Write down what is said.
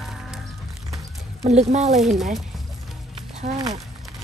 มันลึกมากเลยเห็นไหม ถ้า